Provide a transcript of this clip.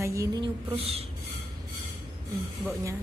Bayi ini nyuprus. Mboknya.